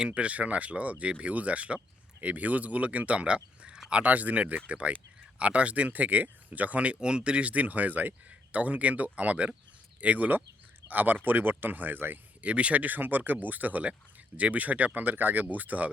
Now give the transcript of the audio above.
Impression আসলো, যে views আসলো, এই ভিউজগুলো কিন্তু আমরা 28 দিনের দেখতে পাই। 28 দিন থেকে যখনই 29 দিন হয়ে যায় তখন কিন্তু আমাদের এগুলো আবার পরিবর্তন হয়ে যায়। এ বিষয়টি সম্পর্কে বুঝতে হলে যে বিষয়টি আপনাদেরকে আগে বুঝতে হবে।